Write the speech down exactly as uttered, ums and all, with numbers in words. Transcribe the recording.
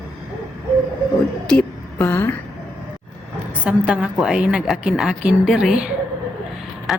O di ba? Samtang ako ay nag-akin-akin dire.